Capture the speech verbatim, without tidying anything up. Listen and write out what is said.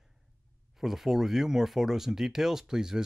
For the full review, more photos and details, please visit.